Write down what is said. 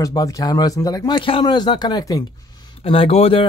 Bought the cameras, and they're like, my camera is not connecting. And I go there.